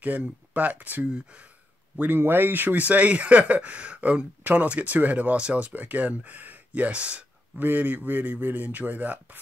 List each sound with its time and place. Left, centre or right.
0.0 s speech: right
2.0 s speech: right